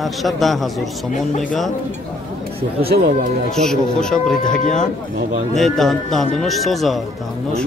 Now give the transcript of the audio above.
Нархша 10 000 сомон мега. Шохоша бридагиан. Не, дандонош соза, дандонош.